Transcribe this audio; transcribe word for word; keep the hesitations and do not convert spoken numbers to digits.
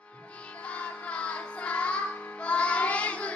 جی کا خالصہ، واہگرو۔